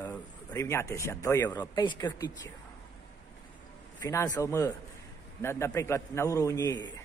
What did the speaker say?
Рівняти ся до європейськых, кідь фінансово мы, наприклад, на уровні